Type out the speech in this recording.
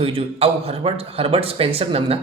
થવી જોઈએ. આવું હર્બર્ટ સ્પેન્સર નામના.